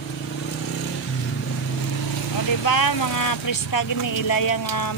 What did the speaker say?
O, di ba, mga preska gid ni ila ya nga